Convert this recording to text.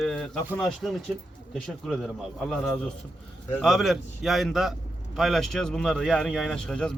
Kapını açtığın için teşekkür ederim abi. Allah razı olsun. Abiler, yayında paylaşacağız. Bunları da yarın yayına çıkacağız.